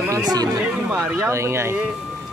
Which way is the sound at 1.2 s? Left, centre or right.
Right.